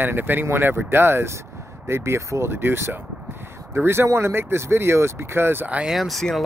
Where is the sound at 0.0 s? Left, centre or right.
Right.